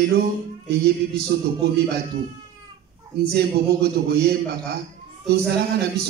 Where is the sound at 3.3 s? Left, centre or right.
Right.